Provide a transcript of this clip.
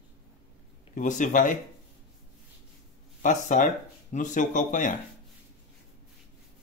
E você vai passar no seu calcanhar.